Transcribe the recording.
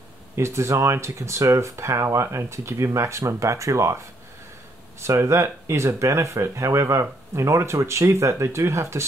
is designed to conserve power and to give you maximum battery life. So that is a benefit. However, in order to achieve that, they do have to